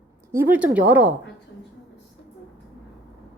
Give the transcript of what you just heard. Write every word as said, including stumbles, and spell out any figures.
입을 좀 열어. 아, 잠시만요.